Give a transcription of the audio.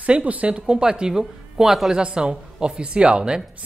100% compatível com a atualização oficial, né?